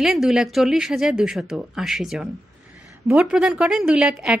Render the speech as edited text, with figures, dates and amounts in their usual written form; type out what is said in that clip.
2,40,280 জন। Vote প্রদান করেন 2,01।